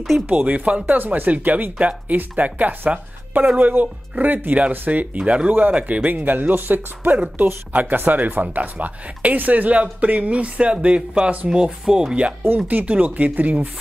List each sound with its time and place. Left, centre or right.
0.3 s speech: right
0.9 s speech: right
5.2 s speech: right
11.8 s music: centre
12.6 s speech: right